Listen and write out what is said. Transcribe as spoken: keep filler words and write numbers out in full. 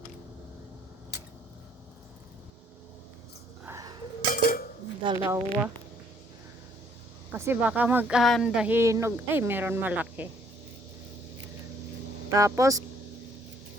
Dalawa. Kasi baka maghandahinog. Ay, meron malaki. Tapos,